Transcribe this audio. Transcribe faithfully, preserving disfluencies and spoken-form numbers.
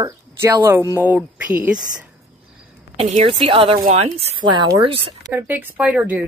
Jello mold piece. And here's the other ones, flowers. Got a big spider dude.